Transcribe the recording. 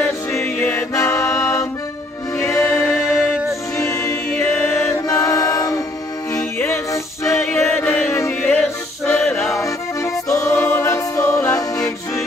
Żyje nam, niech żyje nam. I jeszcze jeden, jeszcze raz, 100 lat, 100 lat niech żyje.